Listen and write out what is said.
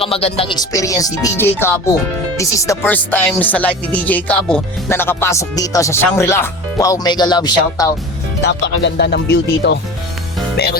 Magandang experience ni DJ Cabo. This is the first time sa life ni DJ Cabo na nakapasok dito sa Shangri-La. Wow, mega love shoutout. Napakaganda ng view dito. Meron